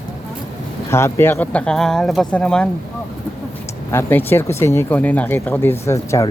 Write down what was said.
Happy ako at nakalabas na naman. At na-share ko sa inyo kung ano yung nakita ko dito sa Charlie.